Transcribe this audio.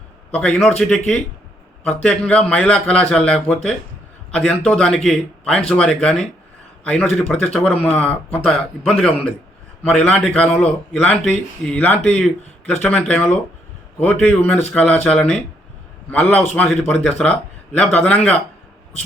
ఒక యూనివర్సిటీకి ప్రత్యేకంగా మహిళా కళాశాల లేకపోతే అది ఎంతో దానికి పాయింట్స్ వారికి కానీ ఆ యూనివర్సిటీ ప్రతిష్ట కూడా కొంత ఇబ్బందిగా ఉండేది. మరి ఇలాంటి కాలంలో ఇలాంటి క్లిష్టమైన టైంలో కోటి ఉమెన్స్ కళాశాలని మళ్ళా ఉస్మానియా సిటీ పరిధి చేస్తారా, లేకపోతే అదనంగా?